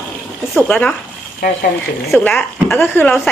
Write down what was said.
มันสุกแล้วเนาะ ใช่ใช่มันสุก สุกแล้วแล้วก็คือเราใส่